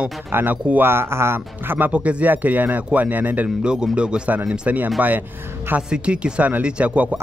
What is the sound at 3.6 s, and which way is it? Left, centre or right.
Speech, centre.